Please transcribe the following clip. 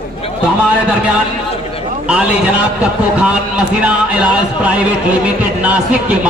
तो हमारे दरमियान आली जनाब कप्पू खान मसीना इलाज प्राइवेट लिमिटेड नासिक के।